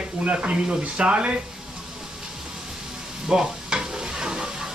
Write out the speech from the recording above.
Un attimino di sale. Boh.